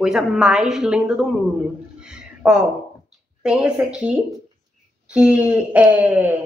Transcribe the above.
Coisa mais linda do mundo. Ó, tem esse aqui, que é...